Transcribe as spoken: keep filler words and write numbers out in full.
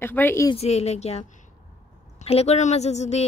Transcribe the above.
একবার ইজি হইলে গিয়া। খালি ঘরের মাঝে যদি।